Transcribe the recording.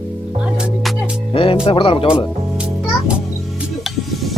ಏ, ಎಂತ ಹೊಡೆದಾಡ್ಬೇಕು ಯಾವಲ್ಲ.